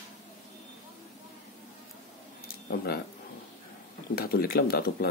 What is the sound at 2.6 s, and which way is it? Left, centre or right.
Speech, left.